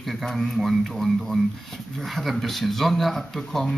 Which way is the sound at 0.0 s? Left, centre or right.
Centre.